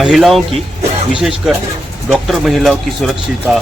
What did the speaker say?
महिलाओं की, विशेषकर डॉक्टर महिलाओं की सुरक्षितता।